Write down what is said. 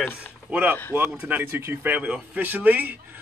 What up? Welcome to 92Q Family officially.